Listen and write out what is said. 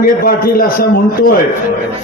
पाटील असं म्हणतोय.